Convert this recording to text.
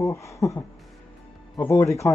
I've already kind